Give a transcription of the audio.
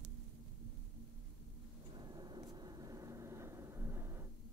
(no speech)